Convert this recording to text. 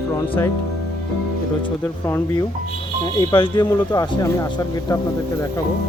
Front side, এটা হচ্ছে ওদের ফ্রন্ট ভিউ। এই পাশ দিয়ে মূলত আসে। আমি আসার গেটটা আপনাদেরকে দেখাবো।